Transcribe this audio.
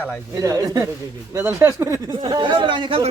বেজাল শেষ করে দিছে।